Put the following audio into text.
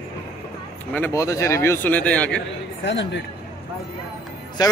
मैंने बहुत अच्छे रिव्यूज सुने थे यहाँ के। 700।